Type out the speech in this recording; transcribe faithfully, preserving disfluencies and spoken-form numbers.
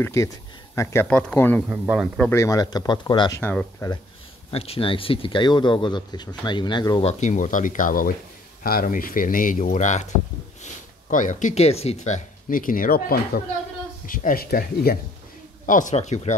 Fürkét meg kell patkolnunk, valami probléma lett a patkolásnál ott vele. Megcsináljuk, Szitike jól dolgozott, és most megyünk Negróval, kim volt Alikával, vagy három és fél, négy órát. Kaja kikészítve, Nikinél roppantok, és este, igen, azt rakjuk le.